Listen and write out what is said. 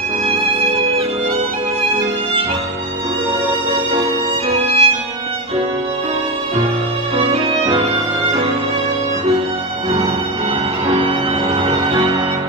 (no speech)